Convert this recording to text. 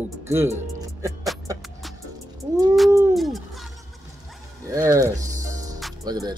Good. Woo! Yes. Look at that.